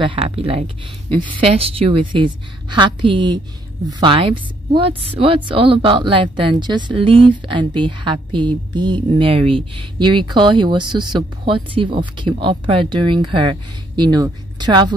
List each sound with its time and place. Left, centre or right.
0.0 s a woman's voice: centre